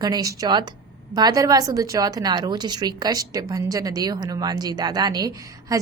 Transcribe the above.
ગણેશ ચોથ, ભાદરવા સુદ ચોથના રોજ શ્રી કષ્ટ ભંજન દેવ હનુમાનજી દાદાને.